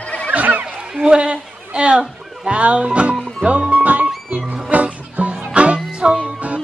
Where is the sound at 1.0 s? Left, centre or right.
Right.